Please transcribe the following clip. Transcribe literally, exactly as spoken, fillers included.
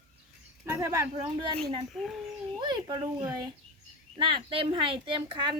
มาแถวบ้านพลงเดือนนี่นั่นปุ้ยปลาลูเอ้ย หน้าเต็มไห้เต็มคัน